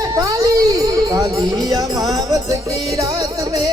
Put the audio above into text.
काली काली अमावस की रात में।